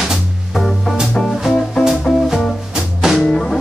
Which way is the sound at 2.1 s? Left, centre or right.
Centre.